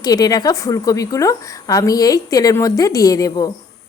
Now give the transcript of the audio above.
কেটে রাখা ফুলকপিগুলো আমি এই তেলের মধ্যে দিয়ে দেব।